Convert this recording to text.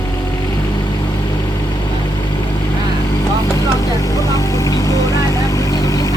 ลองที่เราจะทดลองขุดดินดูได้นะพื้นที่ตรงนี้